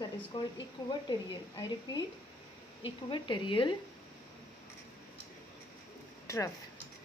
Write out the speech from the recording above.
That is called equatorial. I repeat, equatorial trough.